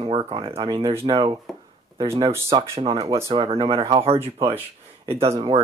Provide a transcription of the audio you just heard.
Work on it. I mean, there's no suction on it whatsoever. No matter how hard you push, it doesn't work.